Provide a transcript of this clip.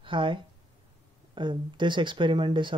Hi, this experiment is